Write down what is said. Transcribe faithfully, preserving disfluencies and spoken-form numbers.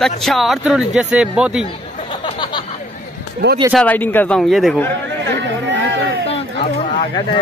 अच्छा अर्तुगरुल जैसे बहुत ही बहुत ही अच्छा राइडिंग करता हूँ। ये देखो।